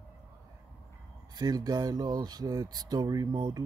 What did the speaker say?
Viel geiler als die Story Modus.